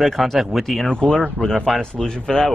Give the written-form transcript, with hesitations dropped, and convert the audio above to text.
Contact with the intercooler. We're going to find a solution for that.